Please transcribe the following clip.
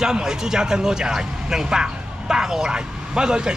椒糜煮食汤好食来，200，150来，我个。